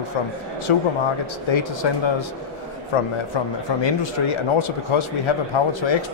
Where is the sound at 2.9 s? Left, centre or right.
Left.